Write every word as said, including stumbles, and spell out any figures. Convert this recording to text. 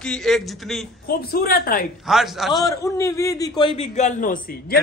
की एक जितनी खूबसूरत हाइट हर और उन्नी वी दी कोई भी गल नो सी।